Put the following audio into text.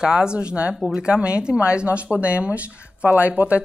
Casos, né, publicamente, mas nós podemos falar hipoteticamente.